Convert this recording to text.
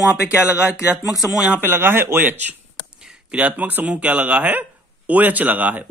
वहां पे क्या लगा है, क्रियात्मक समूह यहां पे लगा है OH। क्रियात्मक समूह क्या लगा है, OH लगा है।